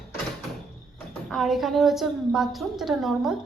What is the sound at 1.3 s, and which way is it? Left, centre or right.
A woman's voice, centre.